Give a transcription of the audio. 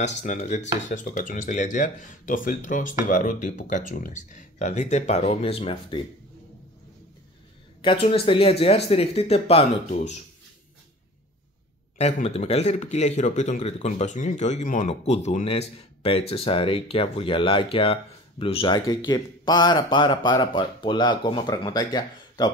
Στην αναζήτησή σας στο katsounes.gr το φίλτρο στιβαρού τύπου κατσούνες. Θα δείτε παρόμοιες με αυτή. Katsounes.gr, στηριχτείτε πάνω τους. Έχουμε τη μεγαλύτερη ποικιλία χειροποίητων κρητικών μπαστούνιων και όχι μόνο. Κουδούνες, πέτσες, αρίκια, βουγιαλάκια, μπλουζάκια και πάρα πάρα πάρα πολλά ακόμα πραγματάκια τα